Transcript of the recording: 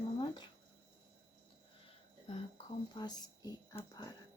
Termometr, kompas i aparat.